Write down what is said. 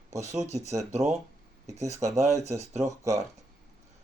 По суті, це дро, яке складається з трьох карт.